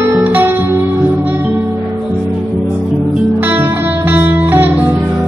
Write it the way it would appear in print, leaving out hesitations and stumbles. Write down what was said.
(no speech)